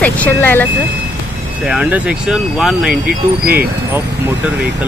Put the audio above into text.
Section लायला sir? Under section 192A of Motor Vehicle.